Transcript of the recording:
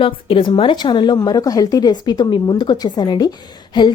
ఈరోజు మన ఛానల్లో మరొక హెల్తీ రెసిపీతో మీ ముందుకు వచ్చేసానండి. హెల్తీ